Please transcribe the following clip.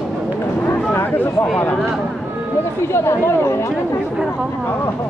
哪个是花花的？那个睡觉的。哎呦，我觉得你这个拍的好好。